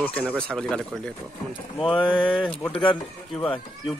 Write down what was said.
কেনেকৈ ছাগলী কালেক্ট কৰিলে সেইটো অকণমান। মই বৰ্তমান কিবা।